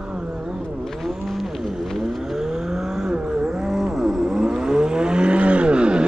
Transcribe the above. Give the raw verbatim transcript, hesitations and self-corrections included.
(no speech)